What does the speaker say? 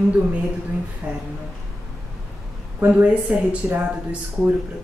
Do medo do inferno. Quando esse é retirado do escuro.